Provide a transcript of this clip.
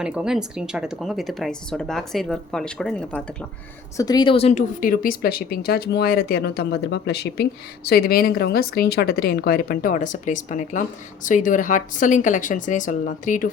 பண்ணிக்கோங்க and screenshot எடுத்துக்கோங்க with ப்ரைஸஸோட. Back side work polish கூட நீங்கள் பார்த்துக்கலாம். So ₹3250 plus shipping charge, 3250 ரூபாய் plus shipping. So இது வேணுங்கிறவங்க ஸ்க்ரீன்ஷாட் எடுத்துகிட்டு என்கொயரி பண்ணிட்டு ஆர்டர்ஸை ப்ளேஸ் பண்ணிக்கலாம். ஸோ இது ஒரு ஹாட் செல்லிங் கலெக்ஷன்ஸ்னே சொல்லலாம். 3 to